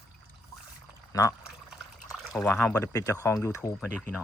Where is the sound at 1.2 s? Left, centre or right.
Centre.